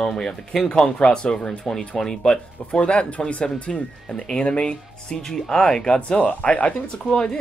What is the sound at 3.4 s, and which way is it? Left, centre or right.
Speech, left.